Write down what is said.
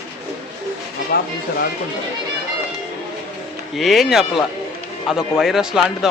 మా పాప చూసారు ఆడుకుంటారు. ఏం చెప్పలా, అదొక వైరస్ లాంటిది.